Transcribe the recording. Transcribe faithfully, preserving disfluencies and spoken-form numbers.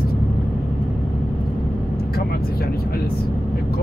Kann man sich ja nicht alles im Kopf.